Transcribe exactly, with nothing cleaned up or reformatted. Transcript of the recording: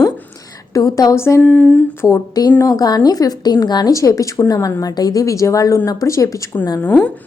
Two thousand fourteen కానీ fifteen కానీ చేపించుకున్నాం అనమాట. ఇది విజయవాడలో ఉన్నప్పుడు చేపించుకున్నాను.